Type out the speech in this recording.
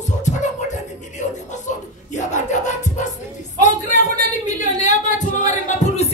Uzothola more than a million yamasonto yabantu abathi basindisiwe. O kry-a go na le millione ya batho ba ba reng ba.